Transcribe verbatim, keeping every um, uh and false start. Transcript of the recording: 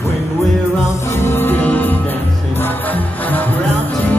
When we're out together dancing, we're out to.